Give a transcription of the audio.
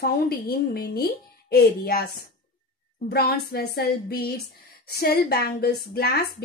Found in many areas. Bronze vessel, beads, shell bangles, glass.